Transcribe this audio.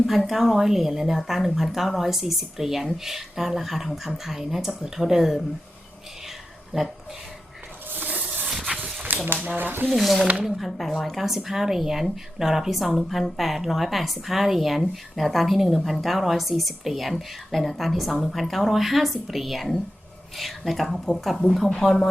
1,900 เหรียญและแนวต้าน 1,940 เหรียญ ด้านราคาทองคำไทยน่าจะเปิดเท่าเดิม และ สำหรับแนวรับที่ 1 ในวันนี้ 1,895 เหรียญ แนวรับที่ 2 1,885 เหรียญ แนวต้านที่ 1 1,940 เหรียญ และแนวต้านที่ 2 1,950 เหรียญ และกลับมาพบกับบุญคองพรม